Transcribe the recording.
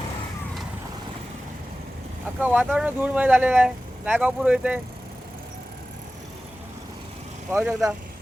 अख्खा वातावरण धूळमय झालेलं आहे नायगाव पूर्व इथे, पाहू शकता.